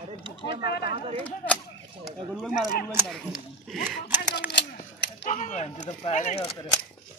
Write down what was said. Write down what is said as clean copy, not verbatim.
गोलुआ मारो, गोलुआ मारो। तो।